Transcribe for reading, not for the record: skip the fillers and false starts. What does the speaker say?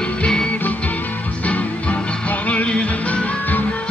Mona Lisa.